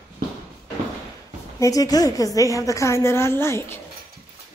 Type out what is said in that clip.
They did good because they have the kind that I like.